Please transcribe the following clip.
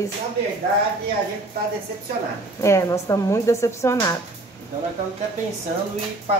Na verdade, a gente tá decepcionado. É, nós estamos muito decepcionados. Então nós estamos até pensando em parar.